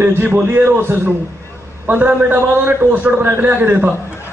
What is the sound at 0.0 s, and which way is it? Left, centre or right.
Speech, right.